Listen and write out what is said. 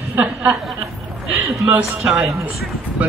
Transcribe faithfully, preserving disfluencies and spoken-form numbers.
Most times. But